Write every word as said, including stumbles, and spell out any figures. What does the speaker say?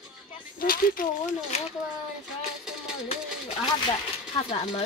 The people wanna walk around and try to my. I have that, have that emote.